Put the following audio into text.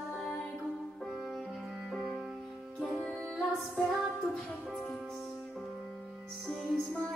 Kellas peatub hetkeks seisma.